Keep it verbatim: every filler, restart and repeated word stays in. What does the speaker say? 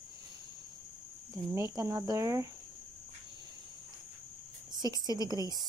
Then make another sixty degrees.